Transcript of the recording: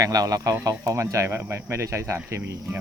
ลงเราแล้วเขามั่นใจว่าไม่ได้ใช้สารเคมีอย่างเงี้ย